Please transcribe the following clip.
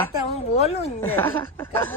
આ તો હું બોલું જ નહીં.